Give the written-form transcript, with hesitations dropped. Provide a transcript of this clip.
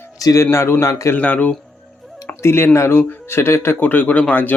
চিড়ের নাড়ু, নারকেল নাড়ু, তিলের নাড়ু, সেটা একটা কোটোয় করে মায়ের জন্য।